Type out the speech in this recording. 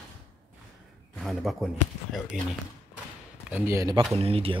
Aha ne balcony ɛni. Ɛno deɛ ne balcony no deɛ.